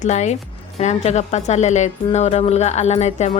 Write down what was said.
आहे आणि आमच्या गप्पा चाललेल्या आहेत. नवरा मुलगा आला नाही त्यामुळे.